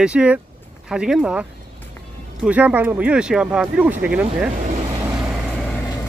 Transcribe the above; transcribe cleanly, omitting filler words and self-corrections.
4시에 타지겠나? 2시간 반, 뭐 6시간 반, 7시 되겠는데.